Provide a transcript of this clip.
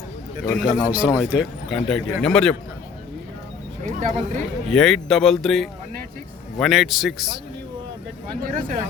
ఎవరికైనా అవసరం అయితే కాంటాక్ట్ చేయండి. నెంబర్ చెప్పు. 833. 833. 186. 186. 107.